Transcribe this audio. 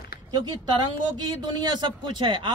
क्योंकि तरंगों की ही दुनिया सब कुछ है।